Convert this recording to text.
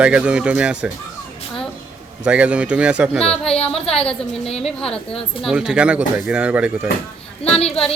জায়গা জমি টমি আছে? জায়গা জমি টমি আছে আপনাদের? না ভাই, আমার জায়গা জমি নেই, আমি ভাড়াতে আছি। মূল ঠিকানা কোথায়? গ্রামের বাড়ি কোথায়? নানির বাড়ি।